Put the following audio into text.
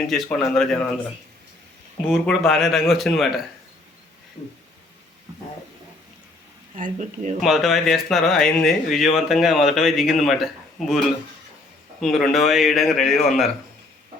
చేసుకోండి అందరూ, జనం అందరూ. బూరు కూడా బాగానే రంగు వచ్చింది అన్నమాట. మొదటి వాయి తీస్తున్నారు, అయింది విజయవంతంగా. మొదటి వాయి దిగింది అన్నమాట బూర్లు. ఇంక రెండో వాయి వేయడానికి రెడీగా ఉన్నారు.